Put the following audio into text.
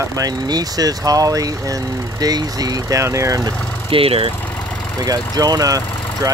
My nieces Holly and Daisy down there in the Gator. We got Jonah.